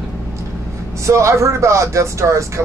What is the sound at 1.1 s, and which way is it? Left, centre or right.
Speech, right.